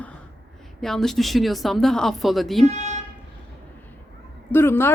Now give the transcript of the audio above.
Yanlış düşünüyorsam da affola diyeyim. Durumlar.